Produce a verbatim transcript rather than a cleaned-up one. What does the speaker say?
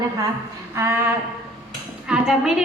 นะคะอา อาจจะไม่ได้